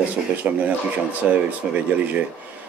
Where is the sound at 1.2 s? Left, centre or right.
Right.